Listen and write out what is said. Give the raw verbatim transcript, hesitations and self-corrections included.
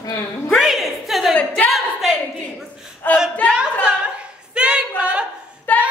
Mm-hmm. Greetings to the devastating divas of Delta Sigma.